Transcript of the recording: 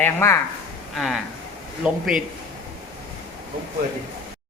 รงมาก ลมปิด ลมเปิดดิ